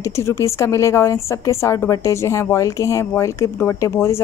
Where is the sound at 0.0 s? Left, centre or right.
Centre.